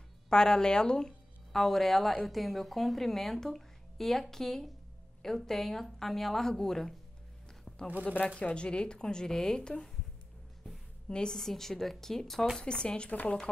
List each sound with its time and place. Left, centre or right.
0.3 s speech: centre
8.4 s speech: left
11.1 s a woman's voice: left
11.3 s speech: centre
12.5 s speech: left